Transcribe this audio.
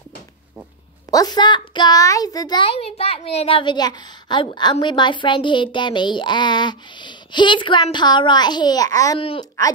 What's up, guys? Today we're back with another video. I'm with my friend here, Demi. Here's Grandpa right here. I